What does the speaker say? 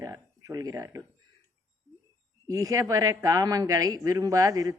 சொல்கிறார்கள். இகபர காமங்களை விரும்பாதிருத்தல்.